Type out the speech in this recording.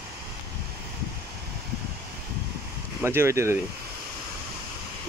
మంచిగా పెట్టారు ఇది.